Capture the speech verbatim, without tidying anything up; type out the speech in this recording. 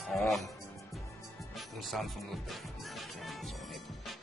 No, un Samsung, un Apple.